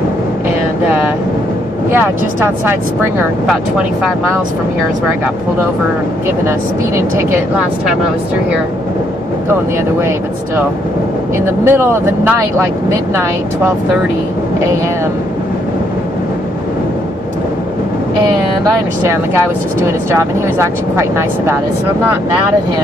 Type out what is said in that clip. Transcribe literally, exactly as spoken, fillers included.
And, uh, yeah, just outside Springer, about twenty-five miles from here is where I got pulled over and given a speeding ticket last time I was through here. Going the other way, but still. In the middle of the night, like midnight, twelve thirty A M And I understand the guy was just doing his job, and he was actually quite nice about it, so I'm not mad at him.